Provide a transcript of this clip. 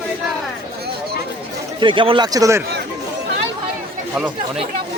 কিরে, কেমন লাগছে তোদের? ভালো অনেক।